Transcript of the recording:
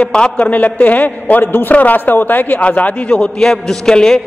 पाप करने लगते हैं, और दूसरा रास्ता होता है कि आज़ादी जो होती है जिसके लिए।